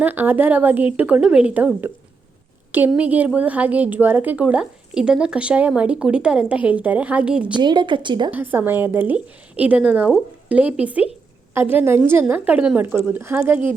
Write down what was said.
ಆಧಾರವಾಗಿ ಇಟ್ಟುಕೊಂಡು ಬೆಳೀತಾ ಉಂಟು. ಕೆಮ್ಮಿಗೆ ಇರ್ಬೋದು, ಹಾಗೆ ಜ್ವರಕ್ಕೆ ಕೂಡ ಇದನ್ನು ಕಷಾಯ ಮಾಡಿ ಕುಡಿತಾರೆ ಅಂತ ಹೇಳ್ತಾರೆ. ಹಾಗೆ ಜೇಡ ಕಚ್ಚಿದ ಸಮಯದಲ್ಲಿ ಇದನ್ನು ನಾವು ಲೇಪಿಸಿ ಅದರ ನಂಜನ್ನು ಕಡಿಮೆ ಮಾಡ್ಕೊಳ್ಬೋದು. ಹಾಗಾಗಿ.